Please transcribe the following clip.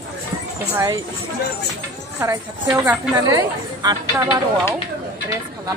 बेहाय 7:30याव गाखोनानै 8:12आव रेस्ट खालाम।